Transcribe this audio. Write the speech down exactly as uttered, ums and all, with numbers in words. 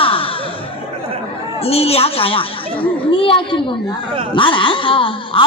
ನೀ ಇಲ್ಲಿ ಯಾಕೆ ಆಯಾ? ನೀ ಯಾಕೆ ಇಲ್ಲಿ ಬಂದಿ? ನಾನ? ಹಾ.